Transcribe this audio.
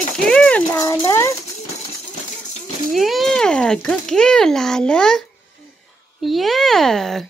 Good girl, Lala. Yeah, good girl, Lala. Yeah.